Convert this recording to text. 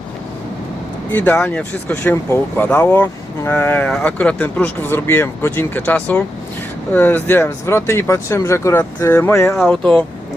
Idealnie wszystko się poukładało. Akurat ten Pruszków zrobiłem w godzinkę czasu. Zdjąłem zwroty i patrzyłem, że akurat moje auto